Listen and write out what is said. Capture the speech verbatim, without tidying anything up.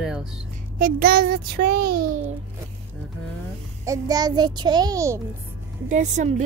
Else? It does a train. Uh-huh. It does a trains. There's some.